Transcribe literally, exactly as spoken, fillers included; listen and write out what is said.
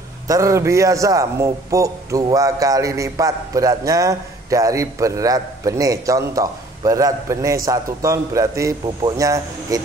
Terbiasa mupuk dua kali lipat beratnya dari berat benih. Contoh, berat benih satu ton berarti pupuknya kita.